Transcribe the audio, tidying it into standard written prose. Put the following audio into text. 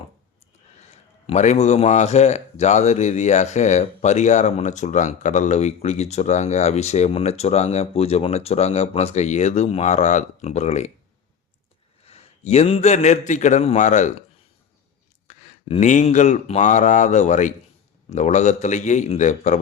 மறைமுகமாக ஜாதக ரீதியாக பரிகாரம் பண்ண சொல்கிறாங்க. கடலில் போய் குளிக்க சொல்கிறாங்க, அபிஷேகம் பண்ண சொல்கிறாங்க, பூஜை பண்ண சொல்கிறாங்க, புனஸ்காரம் எது மாறாது நண்பர்களே. எந்த நேர்த்திக்கடன் மாறாது. நீங்கள் மாறாத வரை இந்த உலகத்திலேயே இந்த.